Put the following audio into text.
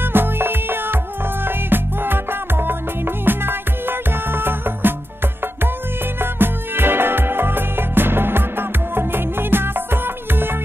What a morning in a area. What a morning in a some area.